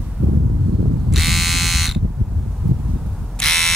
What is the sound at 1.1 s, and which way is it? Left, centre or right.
Electric shaver, centre.